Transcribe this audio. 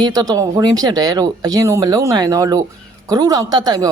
တော်တော်ဟိုရင်းဖြစ်တယ်လို့အရင်လိုမလုံနိုင်တော့လို့ဂရုတော်တတ်တိုက်ပြီး။